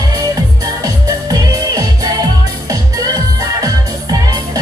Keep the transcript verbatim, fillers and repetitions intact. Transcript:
Hey, Mister, Mister D J. 그 사람이.